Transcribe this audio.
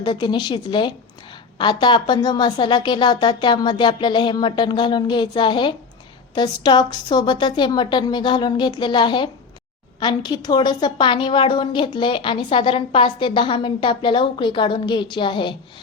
पद्धतीने शिजले. आता आपण जो मसाला केला होता त्यामध्ये आपल्याला हे मटण घालून घ्यायचं आहे. तर स्टॉक सोबतच हे मटण मी घालून घेतलेलं आहे. आणखी थोडंसं पाणी वाढवून घेतले आणि साधारण 5 ते 10 मिनटं आपल्याला उकळी काढून घ्यायची आहे.